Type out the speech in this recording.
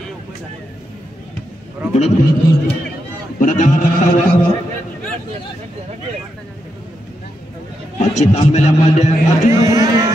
बड़ा ध्यान रखता हुआ अच्छी तालमेल अर्जुन।